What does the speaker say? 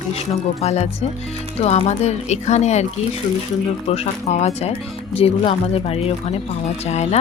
কৃষ্ণ গোপাল আছে। তো আমাদের এখানে আর কি সুন্দর সুন্দর পোশাক পাওয়া যায়, যেগুলো আমাদের বাড়ির ওখানে পাওয়া যায় না।